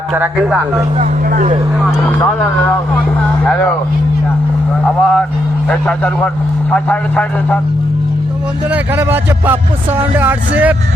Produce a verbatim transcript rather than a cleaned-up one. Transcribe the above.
তারা কিন্তু আনবে। হ্যালো, আবার এই ছাড়, চালু কর, ছাড় ছাড় ছাড় ছাড়। তো বন্ধুরা, এখানে বাজছে পাপ্পু সাউন্ডে আরসিএফ।